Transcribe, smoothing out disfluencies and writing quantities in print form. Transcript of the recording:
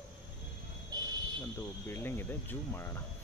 ಒಂದು ಬಿಲ್ಡಿಂಗ್ ಇದೆ, ಜೂಮ್ ಮಾಡೋಣ.